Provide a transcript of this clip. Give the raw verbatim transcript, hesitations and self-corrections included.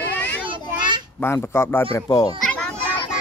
បានប្រកបដោយព្រះពរ។